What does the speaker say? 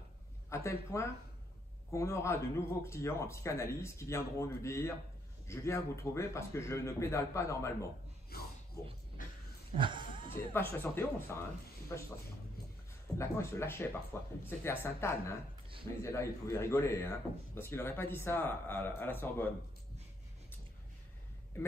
À tel point qu'on aura de nouveaux clients en psychanalyse qui viendront nous dire « Je viens vous trouver parce que je ne pédale pas normalement ». Bon. C'est page 71, ça, hein. C'est page 71. Lacan, il se lâchait parfois. C'était à Sainte-Anne, hein. Mais là, il pouvait rigoler, hein, parce qu'il n'aurait pas dit ça à la Sorbonne.